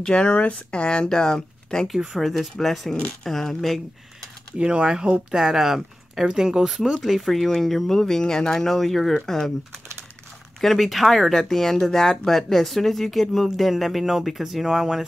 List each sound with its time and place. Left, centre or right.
0.0 s speech: centre
1.9 s speech: centre
4.6 s speech: right; by 9.2 s centre
10.6 s speech: centre